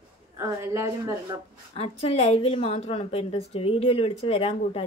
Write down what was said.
ആ, എല്ലാവരും വരണം. അച്ഛൻ ലൈവിൽ മാത്രമാണ് ഇപ്പൊ ഇൻട്രസ്റ്റ്. വീഡിയോയിൽ വിളിച്ച് വരാൻ കൂട്ടാ.